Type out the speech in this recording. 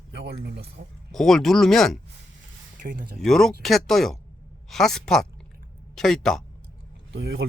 이걸 눌러서 그걸 누르면 켜 있는지 요렇게 떠요. 핫스팟 켜있다. 또 이걸.